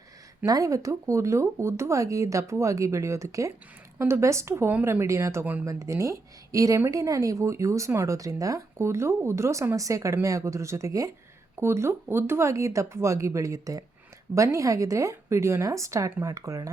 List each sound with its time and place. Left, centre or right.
0.4 s a woman's voice: right